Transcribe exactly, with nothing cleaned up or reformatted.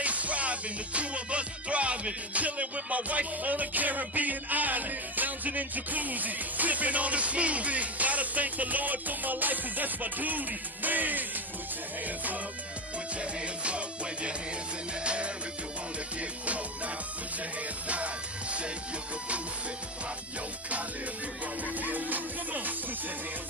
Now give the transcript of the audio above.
Striving, the two of us thriving, chilling with my wife on a Caribbean island, lounging in jacuzzi, sipping on a smoothie. Gotta thank the Lord for my life, cause that's my duty, man. Put your hands up, put your hands up, wave your hands in the air if you wanna get broke. Now put your hands down, shake your caboose, pop your collar if you wanna get loose. Come on. Put your hands